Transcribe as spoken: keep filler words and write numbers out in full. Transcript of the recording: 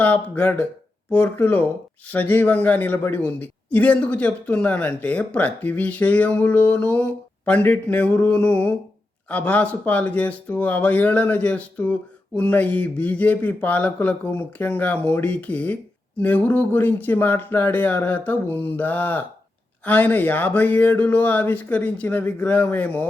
ప్రతాప్గఢ్ పోర్టులో సజీవంగా నిలబడి ఉంది. ఇదెందుకు చెప్తున్నానంటే, ప్రతి విషయములోనూ పండిట్ నెహ్రూను అభాసుపాలు చేస్తూ, అవహేళన చేస్తూ ఉన్న ఈ బీజేపీ పాలకులకు, ముఖ్యంగా మోడీకి నెహ్రూ గురించి మాట్లాడే అర్హత ఉందా? ఆయన యాభై ఏడులో ఆవిష్కరించిన విగ్రహమేమో.